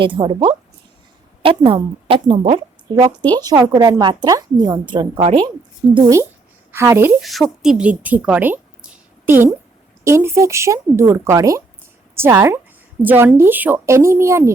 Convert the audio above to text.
ধরব। 1 নম্বর, রক্তে শর্করার মাত্রা নিয়ন্ত্রণ করে। 2, হাড়ের শক্তি বৃদ্ধি করে। 3, ইনফেকশন দূর করে। 4, জন্ডিস ও অ্যানিমিয়া।